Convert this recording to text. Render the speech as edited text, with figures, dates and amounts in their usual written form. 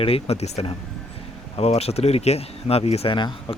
മധ്യസ്ഥനാണ്. അപ്പോൾ വർഷത്തിലൊരിക്കൽ നാവികസേന.